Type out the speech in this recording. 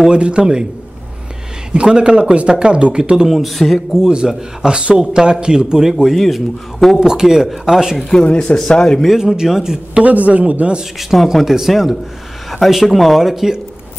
Podre também. E quando aquela coisa está caduca e todo mundo se recusa a soltar aquilo por egoísmo ou porque acha que aquilo é necessário, mesmo diante de todas as mudanças que estão acontecendo, aí chega uma hora que